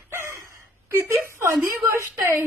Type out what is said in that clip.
किती फनी गोष्ट आहे.